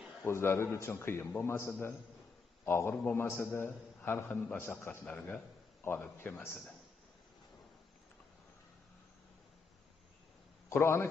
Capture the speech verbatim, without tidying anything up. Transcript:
O'zlari uchun qiyin bo'lmasida, og'ir bo'lmasida, har xil mashaqqatlarga olib kelmasida. Qur'oni.